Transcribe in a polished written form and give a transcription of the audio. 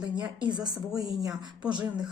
І засвоєння поживних.